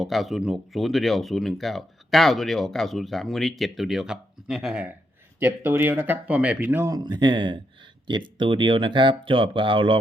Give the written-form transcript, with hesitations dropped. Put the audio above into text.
อก906 0ตัวเดียวออก019 9ตัวเดียวออก903งวดนี้7ตัวเดียวครับ 7ตัวเดียวนะครับพ่อแม่พี่น้อง 7ตัวเดียวนะครับ ชอบก็เอาลอง